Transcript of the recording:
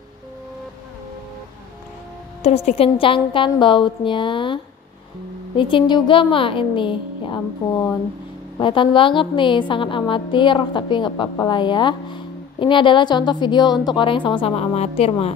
Terus dikencangkan bautnya. Licin juga, Mak, ini. Ya ampun. Kelihatan banget nih, sangat amatir, tapi nggak apa-apa lah ya. Ini adalah contoh video untuk orang yang sama-sama amatir, Mak.